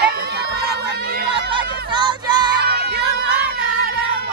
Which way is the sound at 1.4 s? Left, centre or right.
Centre.